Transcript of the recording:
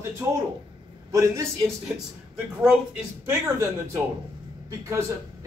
The total. But in this instance, the growth is bigger than the total because of